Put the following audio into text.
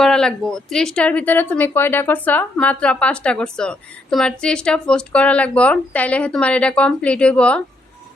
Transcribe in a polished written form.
করা লাগবো। 30টার ভিতরে তুমি কয়টা করছো? মাত্র 5টা করছো। তোমার 30টা পোস্ট করা লাগবো, তাইলে তোমার এটা কমপ্লিট হইব।